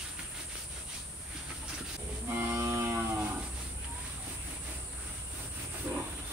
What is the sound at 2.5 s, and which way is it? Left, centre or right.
Cattle, right.